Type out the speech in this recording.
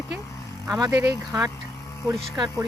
আমাদের এই ঘাট পরিষ্কার।